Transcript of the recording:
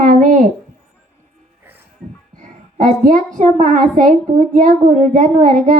घ्यावे. अध्यक्ष महाशय, पूज्य गुरुजन वर्ग.